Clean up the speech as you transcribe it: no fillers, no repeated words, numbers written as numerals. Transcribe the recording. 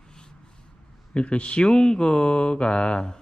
그러니까 쉬운 거가.